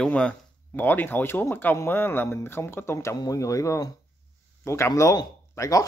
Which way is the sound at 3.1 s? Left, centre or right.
Left.